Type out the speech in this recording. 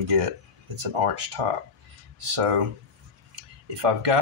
Get. It's an archtop. So if I've got